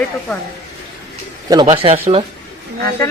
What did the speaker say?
তো করে। কেন বাসায় আসে না? আসে।